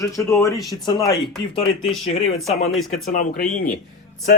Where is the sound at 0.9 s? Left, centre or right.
Centre.